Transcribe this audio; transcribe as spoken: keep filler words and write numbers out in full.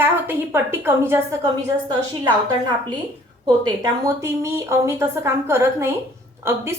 काय होते, ही पट्टी कमी जास्त कमी जास्त अशी लावताना आपली होते, त्यामुळे ती मी मी तसं काम करत नाही. अगदी.